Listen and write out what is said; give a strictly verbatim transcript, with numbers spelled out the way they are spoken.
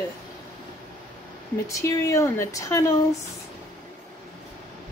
Material in the tunnels.